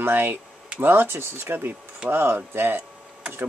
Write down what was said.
My relatives is gonna be proud that it's gonna.